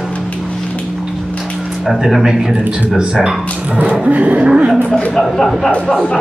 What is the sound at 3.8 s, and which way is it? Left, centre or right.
Speech, right.